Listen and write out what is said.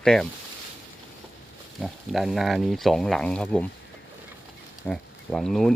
แต้ม นะด้านหน้านี้สองหลังครับผม หลังนู้น